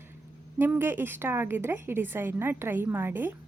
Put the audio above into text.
ನಿಮಗೆ ಇಷ್ಟ ಆಗಿದರೆ ಈ ಡಿಸೈನ್ನ ಟ್ರೈ ಮಾಡಿ.